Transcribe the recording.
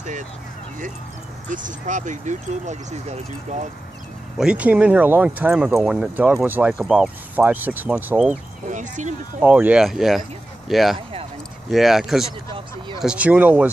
This is probably new to him. Like you see, he's got a new dog. Well, he came in here a long time ago when the dog was like about 5-6 months old. Oh, you've seen him before? Oh, yeah. Have you? Yeah. I haven't. Yeah, because Juno was.